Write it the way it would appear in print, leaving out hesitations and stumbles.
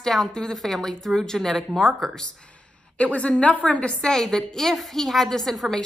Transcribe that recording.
Down through the family through genetic markers. It was enough for him to say that if he had this information